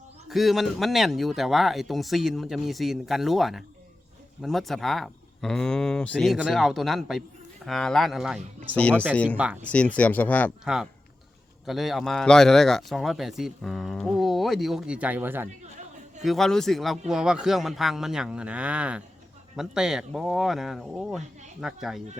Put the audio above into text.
คือมันแน่นอยู่แต่ว่าไอ้ตรงซีลมันจะมีซีลกันรั่วนะ มันหมดสภาพ อ๋อ ทีนี้ก็เลยเอาตัวนั้นไปหาร้านอะไหล่ ซีล 280 บาท ซีลเสื่อมสภาพ ครับ ก็เลยเอามา ร้อยเท่าไหร่ก็ 280 อ๋อ โอ้ย ดีอกดีใจว่าซั่น คือความรู้สึกเรากลัวว่าเครื่องมันพังมันหยังอะนะ มันแตกบ่นะ โอ้ย หนักใจอยู่